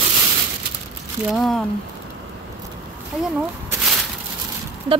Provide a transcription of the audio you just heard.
Yan. Ayan oh.